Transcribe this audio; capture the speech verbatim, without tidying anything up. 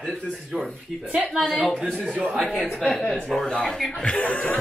This, this is yours. You keep it. Tip money. No, this is your. I can't spend it. It's your dollar.